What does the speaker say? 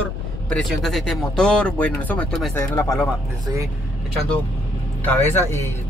Presión de aceite de motor. Bueno, en este momento me está dando la paloma, me estoy echando cabeza y